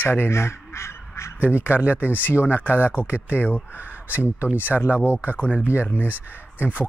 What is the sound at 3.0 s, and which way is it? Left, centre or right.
Speech, left.